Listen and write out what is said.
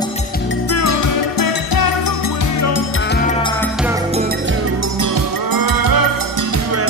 Building big castles way on high, just the two of us. You and